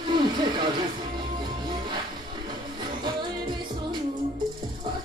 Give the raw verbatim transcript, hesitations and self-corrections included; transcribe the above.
Tek adresi.